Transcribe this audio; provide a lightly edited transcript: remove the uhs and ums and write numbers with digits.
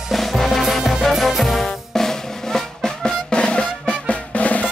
(no speech)